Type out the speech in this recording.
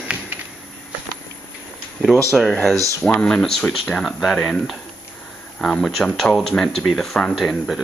It also has one limit switch down at that end, which I'm told is meant to be the front end, but